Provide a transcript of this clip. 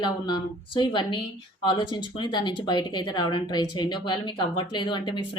ఇలా ఉన్నాను. సో ఇవన్నీ ఆలోచించుకుని దాని నుంచి బయటకు అయితే రావడానికి ట్రై చేయండి. ఒకవేళ మీకు అవ్వట్లేదు అంటే మీ